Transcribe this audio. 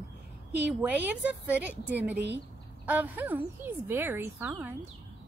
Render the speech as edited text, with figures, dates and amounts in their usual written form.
He waves a foot at Dimity, of whom he's very fond.